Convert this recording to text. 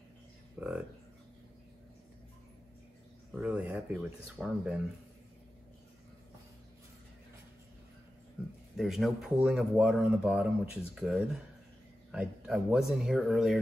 But really happy with this worm bin. There's no pooling of water on the bottom, which is good. I was in here earlier.